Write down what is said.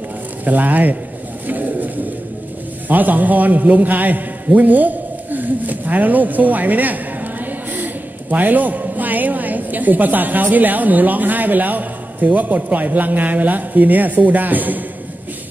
จะไล่ อ๋อสองคนลุมใครอุ้ยมุก ตายแล้วลูกสู้ไหวไหมเนี่ย ไหวลูก ไหวไหว อุปสรรคคราวที่แล้วหนูร้องไห้ไปแล้ว ถือว่าปลดปล่อยพลังงานไปแล้ว ทีนี้สู้ได้